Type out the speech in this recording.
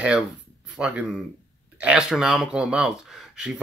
Have fucking astronomical amounts. She